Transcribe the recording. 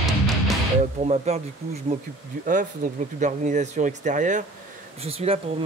Pour ma part, du coup, je m'occupe du off, donc je m'occupe de l'organisation extérieure. Je suis là pour